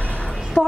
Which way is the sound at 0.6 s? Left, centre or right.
Centre.